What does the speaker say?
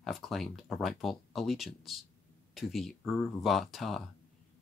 Have claimed a rightful allegiance to the Urvata.